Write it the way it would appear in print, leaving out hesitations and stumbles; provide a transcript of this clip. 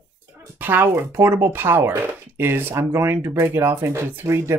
Power, portable power is, I'm going to break it off into three different.